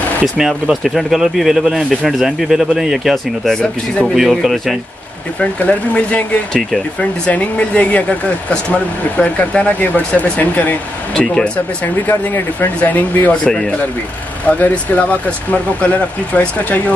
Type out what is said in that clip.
इसमें आपके पास different colour भी अवेलेबल हैं, डिफरेंट डिज़ाइन भी अवेलेबल हैं, या क्या सीन होता है अगर किसी को कोई और colour change? Different colour भी मिल जाएंगे, ठीक है, डिफरेंट डिजाइनिंग मिल जाएगी। अगर कस्टमर रिक्वायर करता है ना कि व्हाट्सएप पे सेंड करें, ठीक है, व्हाट्सएप पे सेंड भी कर देंगे, डिफरेंट डिजाइनिंग भी और डिफरेंट कलर भी। अगर इसके अलावा कस्टमर को कलर अपनी चॉइस का चाहिए।